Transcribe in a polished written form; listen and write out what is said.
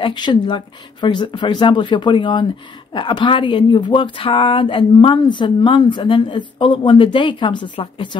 Action, like for example, if you're putting on a party and you've worked hard and months and months, and then it's all, when the day comes, it's like it's